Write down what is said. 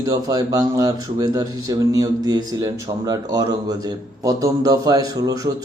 দফায় বাংলার সুবেদার হিসেবে নিয়োগ দিয়েছিলেন সম্রাট আওরঙ্গজেব। প্রথম দফায় 1600।